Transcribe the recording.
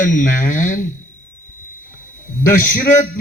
Man, Dasharath.